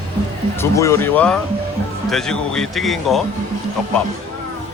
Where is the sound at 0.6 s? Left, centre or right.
Centre.